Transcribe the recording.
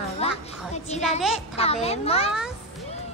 はこちらで食べます。